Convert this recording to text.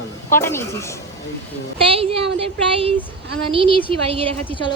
কটা নিয়েছিস? তাই যে আমাদের প্রাইস আমরা নিয়ে নিয়েছি, বাড়ি গিয়ে দেখাচ্ছি, চলো।